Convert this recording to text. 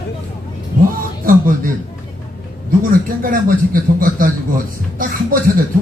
와딱 한번 누구는 깽가리 한번 칠게 돈 갖다 주고 딱 한 번 쳤는데.